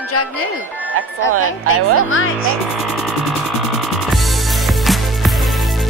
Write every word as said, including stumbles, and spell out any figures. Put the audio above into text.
Jugnu. Excellent. Okay, thanks so much. Thanks.